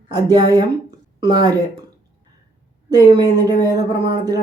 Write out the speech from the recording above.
അധ്യായം 4. ദൈവമേ, നിന്റെ വേദപ്രമാണത്തിൽ.